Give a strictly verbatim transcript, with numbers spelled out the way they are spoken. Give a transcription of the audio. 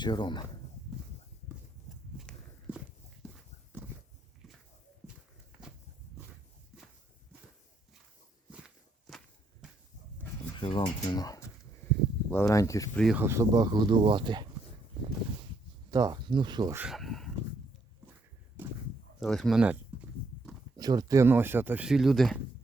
Чи Рома. Там ще замкнено. Лаврентій приїхав собак годувати. Так, ну що ж. Це лиш мене чорти носять, а всі люди.